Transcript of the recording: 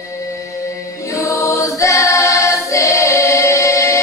Use the.